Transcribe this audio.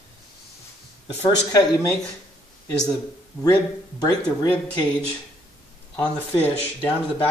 The first cut you make is the rib, break the rib cage on the fish down to the back.